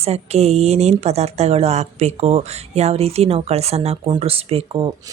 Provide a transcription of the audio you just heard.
ಕಳಸಕ್ಕೆ ಏನೇನು ಪದಾರ್ಥಗಳು ಹಾಕಬೇಕು, ಯಾವ ರೀತಿ ನಾವು ಕಳಸನ ಕುಂಡ್ರಿಸ್ಬೇಕು.